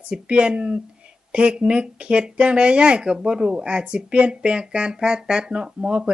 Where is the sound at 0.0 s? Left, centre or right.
Right.